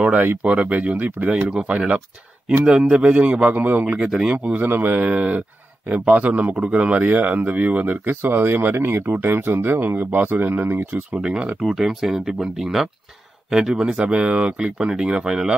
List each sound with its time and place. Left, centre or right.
0.0 s speech: right
3.5 s speech: right
3.8 s speech: right
4.6 s speech: right
11.6 s speech: centre